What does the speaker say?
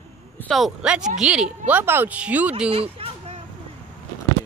So let's get it. What about you, dude?